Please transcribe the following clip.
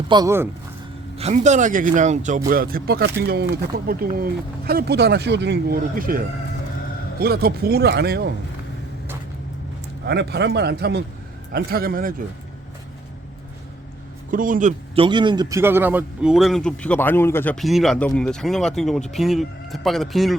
대박은 간단하게 그냥 저 뭐야, 대박 같은 경우는 대박 볼통은 사료포도 하나 씌워주는 거로 끝이에요. 거기다 더 보온을 안 해요. 안에 바람만 안 타면 안 타게만 해줘요. 그리고 이제 여기는 이제 비가 그나마 올해는 좀 비가 많이 오니까 제가 비닐을 안 덮는데, 작년 같은 경우는 비닐 대박에다 비닐을.